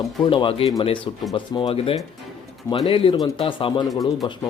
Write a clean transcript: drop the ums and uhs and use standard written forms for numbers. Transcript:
ಸಂಪೂರ್ಣವಾಗಿ ಮನೆ ಸುಟ್ಟು ಭಸ್ಮವಾಗಿದೆ. ಮನೆಯಲ್ಲಿರುವಂಥ ಸಾಮಾನುಗಳು ಭಸ್ಮ.